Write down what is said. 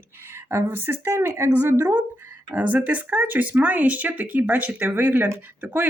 В системі Exodrop затискач ось має ще такий, бачите, вигляд такої.